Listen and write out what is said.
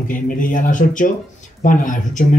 Que en vez de ir a las 8, van a las 8.